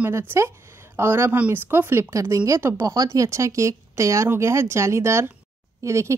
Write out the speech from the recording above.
मदद से। और अब हम इसको फ्लिप कर देंगे। तो बहुत ही अच्छा केक तैयार हो गया है, जालीदार। ये देखिए।